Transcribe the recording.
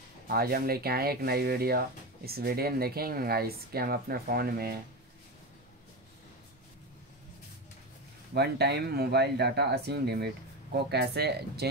आज हम लेके आए एक नई वीडियो। इस वीडियो में देखेंगे गाइस कि हम अपने फ़ोन में one time mobile data assigned limit को कैसे चेंज।